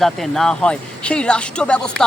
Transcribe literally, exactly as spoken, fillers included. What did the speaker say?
যাতে না হয়, সেই রাষ্ট্র ব্যবস্থা।